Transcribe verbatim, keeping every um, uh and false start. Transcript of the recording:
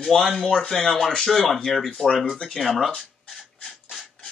One more thing I want to show you on here before I move the camera.